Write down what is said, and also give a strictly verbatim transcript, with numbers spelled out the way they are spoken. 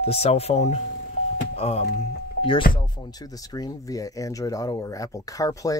the cell phone, um, your cell phone to the screen via Android Auto or Apple CarPlay.